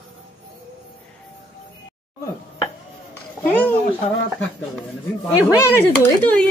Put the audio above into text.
সারা রাত থাকতে হবে। হয়ে গেছে তো, এই তো।